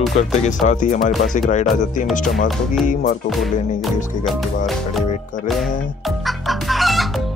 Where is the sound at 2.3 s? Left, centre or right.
Centre.